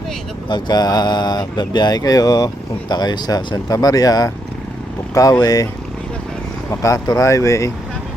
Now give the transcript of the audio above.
Pagka babiyahe kayo, punta kayo sa Santa Maria, Bocaue, MacArthur Highway.